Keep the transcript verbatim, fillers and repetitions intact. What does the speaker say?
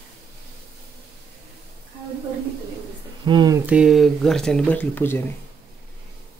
हम्म, ते घरच्यांनी भरली पूजेने.